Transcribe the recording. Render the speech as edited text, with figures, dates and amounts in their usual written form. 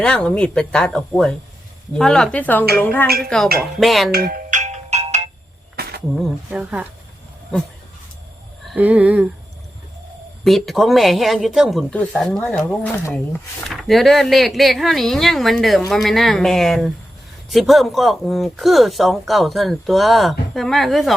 นางเอามีดไปตัดเอากล้วย พอรอบที่สองก็ลงทางคือเก่าบ่ แม่น เดี๋ยวค่ะ ปิดของแม่แห้งอยู่เทิงผุนตู้สันมาเอาลงมาให้ เดี๋ยวเด้อเลขเท่านี้ยังเหมือนเดิมบ่แม่นาง แมนสิเพิ่มก็คือ29เท่านั้นตัว เพิ่มมากคือ